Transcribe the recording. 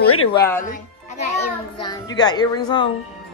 Pretty, Riley. I got earrings on. You got earrings on?